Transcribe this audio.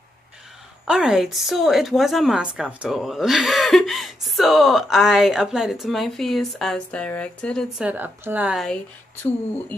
Alright, so it was a mask after all. So I applied it to my face as directed. It said apply to